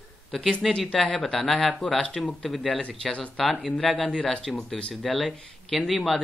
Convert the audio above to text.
तो किसने जीता है बताना है आपको। राष्ट्रीय मुक्त विद्यालय शिक्षा संस्थान, इंदिरा गांधी राष्ट्रीय मुक्त विश्वविद्यालय, केंद्रीय माध्यमिक।